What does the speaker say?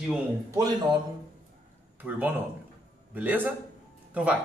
De um polinômio por monômio, beleza? Então vai!